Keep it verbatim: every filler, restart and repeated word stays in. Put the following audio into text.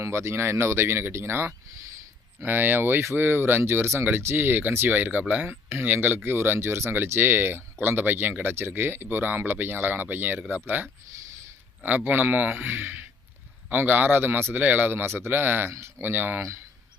பார்த்தீங்கன்னா என்ன உதவின்னு கேட்டிங்கன்னா, என் ஒய்ஃபு ஒரு அஞ்சு வருஷம் கழித்து கன்சீவ் ஆகியிருக்காப்புல. எங்களுக்கு ஒரு அஞ்சு வருஷம் கழித்து குழந்த பையன் கிடச்சிருக்கு. இப்போ ஒரு ஆம்பளை பையன், அழகான பையன் இருக்கிறாப்புல. அப்போது நம்ம அவங்க ஆறாவது மாதத்துல ஏழாவது மாதத்துல கொஞ்சம்.